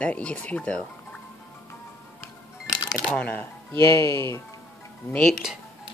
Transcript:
That E3 though. Epona. Yay. Nate.